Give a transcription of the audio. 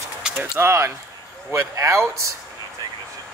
It's on without.